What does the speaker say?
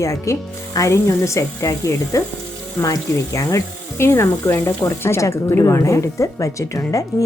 ആക്കി അരിഞ്ഞൊന്ന് സെറ്റാക്കി എടുത്ത് മാറ്റി വയ്ക്കാം കേട്ടോ. ഇനി നമുക്ക് വേണ്ട കുറച്ച് ചക്കക്കുരുവാണ് എടുത്ത് വച്ചിട്ടുണ്ട്. ഇനി.